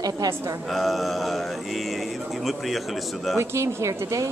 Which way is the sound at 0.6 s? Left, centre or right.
Centre.